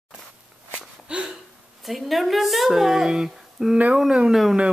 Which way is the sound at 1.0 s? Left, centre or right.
Centre.